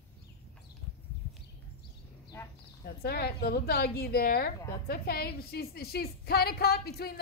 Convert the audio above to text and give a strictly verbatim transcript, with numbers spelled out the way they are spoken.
Yeah. That's all right. Little doggy there. Yeah. That's okay. She's she's kind of caught between the